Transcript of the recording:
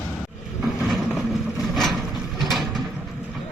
(no speech)